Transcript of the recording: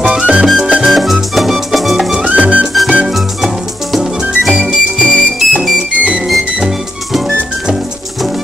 (no speech)